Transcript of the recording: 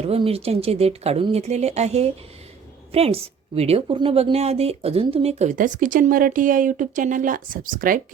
सर्व मिरच्यांचे देठ काढून घेतलेले आहे. फ्रेंड्स, व्हिडिओ पूर्ण बघण्याआधी अजून तुम्ही कविता's किचन मराठी या यूट्यूब चॅनलला सबस्क्राईब.